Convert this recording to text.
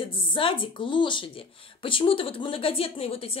Сзади к лошади. Почему-то вот многодетные вот эти.